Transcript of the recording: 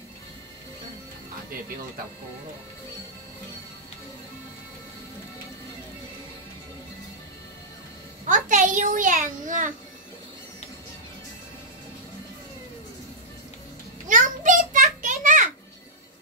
啊，即係俾老豆過咯。我哋要贏啊！用必得嘅啦！